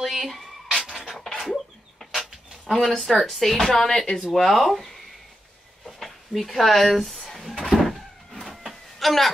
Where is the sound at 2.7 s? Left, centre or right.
Centre.